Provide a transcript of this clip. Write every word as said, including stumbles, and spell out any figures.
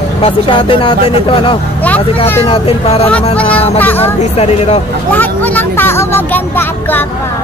Pasikatin natin ito, ano? Pasikatin natin para naman uh, maging artista din ito. Lahat po ng tao maganda at gwapo.